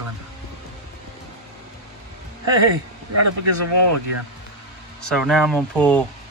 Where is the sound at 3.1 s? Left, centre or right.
Right.